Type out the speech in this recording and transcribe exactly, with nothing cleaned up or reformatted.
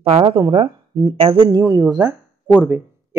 তারা তোমরা as a new user করবে।